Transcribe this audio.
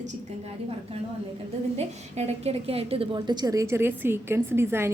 ചിക്കൻകാരി വർക്കാണ് വന്നേക്കുന്നത്. ഇതിന്റെ ഇടയ്ക്കിടയ്ക്കായിട്ട് ഇതുപോലത്തെ ചെറിയ ചെറിയ സീക്വൻസ് ഡിസൈനിങ്.